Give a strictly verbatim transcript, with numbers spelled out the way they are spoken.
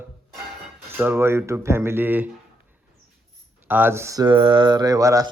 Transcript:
सर्व YouTube family. आज अ, रविवार.